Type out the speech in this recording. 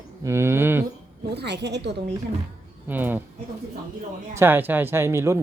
อืม หนูถ่ายแค่ไอ้ตัวตรงนี้ใช่ไหม อืม ไอ้ตรง12กิโลเนี่ย ใช่ใช่ใช่มีรุ่น